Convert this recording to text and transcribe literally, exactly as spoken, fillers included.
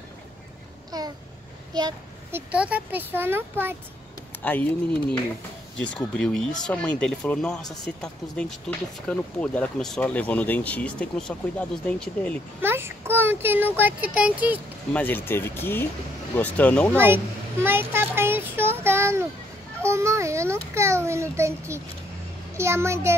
É. E, a, e toda pessoa não pode. Aí o menininho descobriu isso, a mãe dele falou, nossa, você tá com os dentes tudo ficando podre. Ela começou, levou no dentista e começou a cuidar dos dentes dele. Mas como você não gosta de dentista? Mas ele teve que ir, gostando ou não. Mas, mas tava aí chorando. Ô mãe, eu não quero ir no dentista. E a mãe dele